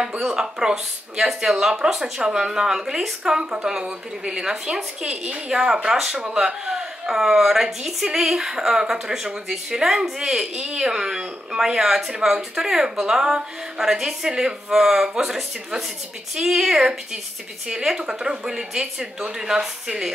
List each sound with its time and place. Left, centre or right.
0.2 s speech: centre